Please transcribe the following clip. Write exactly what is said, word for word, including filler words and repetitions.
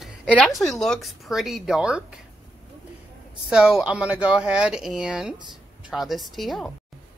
It actually looks pretty dark. So I'm gonna go ahead and try this tea out.